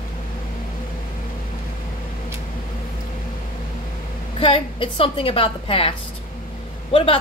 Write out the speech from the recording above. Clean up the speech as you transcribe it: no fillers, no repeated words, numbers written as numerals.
Okay, it's something about the past. What about